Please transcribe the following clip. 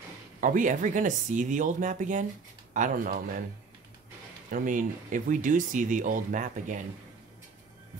Are we ever gonna see the old map again? I don't know, man. I mean, if we do see the old map again,